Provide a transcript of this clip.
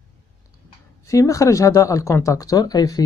في مخرج هذا ال contacteur، أي في.